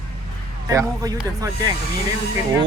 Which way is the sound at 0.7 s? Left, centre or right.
Centre.